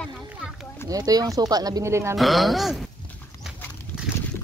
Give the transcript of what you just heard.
Ito yung suka na binili namin, guys.